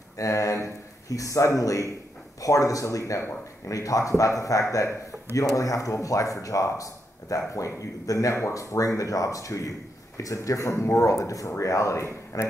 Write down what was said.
And he's suddenly part of this elite network. And he talks about the fact that you don't really have to apply for jobs at that point. The networks bring the jobs to you. It's a different world, a different reality. And I